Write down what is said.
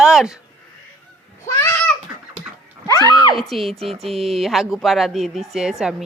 ছি ছি ছি ছি, হাগু পাড়া দিয়ে দিছে স্বামী।